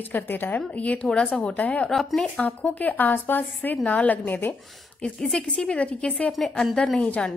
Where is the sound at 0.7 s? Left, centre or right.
Left.